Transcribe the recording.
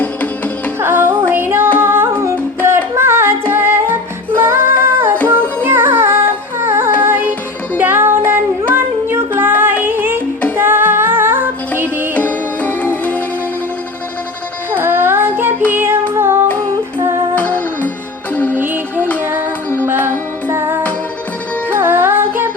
เขาให้น้องเกิดมาเจ็บ มา ทุกข์ยากหายดาวนั้นมันอยู่ไกล กับขี้ดิน เธอแค่เพียงหลงทางพี่แค่ยังบังตา เธอแค่